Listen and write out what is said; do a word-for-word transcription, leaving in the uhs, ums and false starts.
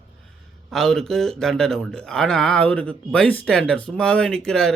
அவருக்கு தண்டனை உண்டு. ஆனால் அவருக்கு பைஸ்டாண்டர் சும்மாவே நிற்கிறாரு.